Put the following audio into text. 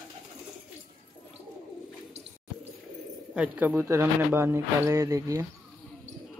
आज कबूतर हमने बाहर निकाले हैं, देखिए।